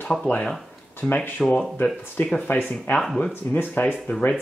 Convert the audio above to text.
Top layer to make sure that the sticker facing outwards, in this case the red